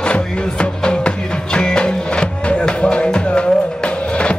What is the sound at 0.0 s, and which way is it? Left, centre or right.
Music, centre.